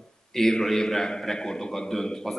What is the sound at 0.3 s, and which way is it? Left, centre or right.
A man's voice, centre.